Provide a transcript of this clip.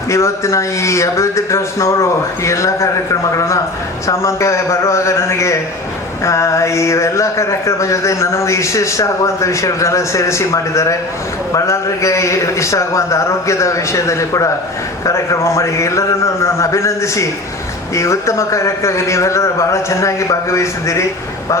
ಇವತ್ತಿನ ಈ ಅಭಿವೃದ್ಧಿ ಟ್ರಸ್ಟ್ನವರು ಈ ಎಲ್ಲ ಕಾರ್ಯಕ್ರಮಗಳನ್ನು ಸಾಮಾನ್ಯ ಬರುವಾಗ ನನಗೆ ಈ ಎಲ್ಲ ಕಾರ್ಯಕ್ರಮ ಜೊತೆ ನನಗೆ ಇಷ್ಟ ಇಷ್ಟ ಆಗುವಂಥ ವಿಷಯಗಳನ್ನೆಲ್ಲ ಸೇರಿಸಿ ಮಾಡಿದ್ದಾರೆ. ಬಳ್ಳಾರಿಗೆ ಇಷ್ಟ ಆಗುವಂಥ ಆರೋಗ್ಯದ ವಿಷಯದಲ್ಲಿ ಕೂಡ ಕಾರ್ಯಕ್ರಮ ಮಾಡಿ ಎಲ್ಲರನ್ನು ನಾನು ಅಭಿನಂದಿಸಿ, ಈ ಉತ್ತಮ ಕಾರ್ಯಕ್ರಮಕ್ಕೆ ನೀವೆಲ್ಲರೂ ಬಹಳ ಚೆನ್ನಾಗಿ ಭಾಗವಹಿಸಿದ್ದೀರಿ.